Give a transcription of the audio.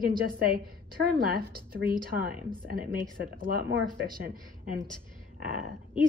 You can just say turn left 3 times, and it makes it a lot more efficient and easier.